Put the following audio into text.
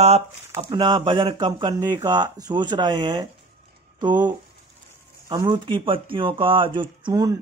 आप अपना वजन कम करने का सोच रहे हैं तो अमरूद की पत्तियों का जो चूर्ण।